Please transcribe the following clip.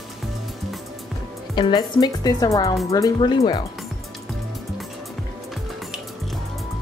And let's mix this around really, really well.